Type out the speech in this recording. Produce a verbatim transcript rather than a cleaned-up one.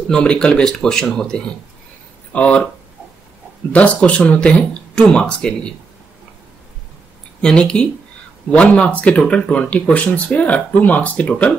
Numerical based question होते हैं और दस क्वेश्चन होते हैं टू मार्क्स के लिए, यानी कि वन मार्क्स के total twenty question हुए और टू मार्क्स के टोटल।